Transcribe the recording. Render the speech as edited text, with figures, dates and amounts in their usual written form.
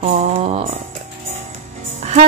한